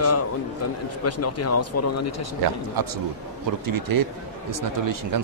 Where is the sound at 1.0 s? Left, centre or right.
Left.